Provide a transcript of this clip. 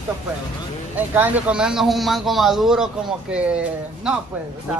Pues. En cambio, comernos un mango maduro como que no, pues, o sea,